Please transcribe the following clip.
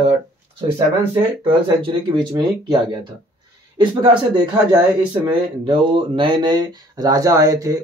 7 से 12 सेंचुरी के बीच में ही किया गया था। इस प्रकार से देखा जाए इस समय जो नए नए राजा आए थे।